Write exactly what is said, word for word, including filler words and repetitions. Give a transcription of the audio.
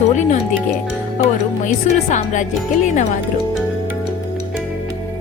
ಸೋಲಿನೊಂದಿಗೆ ಅವರು ಮೈಸೂರು ಸಾಮ್ರಾಜ್ಯಕ್ಕೆ ಲೀನವಾದರು.